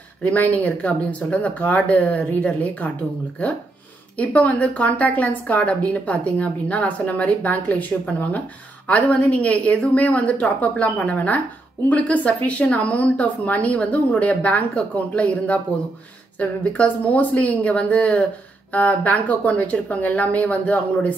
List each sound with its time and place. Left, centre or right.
0.2 s speech: left
4.2 s speech: centre